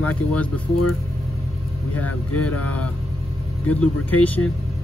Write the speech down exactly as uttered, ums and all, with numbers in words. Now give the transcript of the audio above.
Like it was before. We have good, uh, good lubrication.